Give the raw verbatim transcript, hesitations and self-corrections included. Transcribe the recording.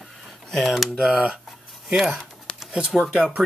And uh, yeah, it's worked out pretty.